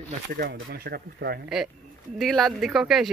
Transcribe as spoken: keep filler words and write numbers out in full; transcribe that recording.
Nós chegamos, depois nós chegar por trás, né? É, de lado de qualquer jeito.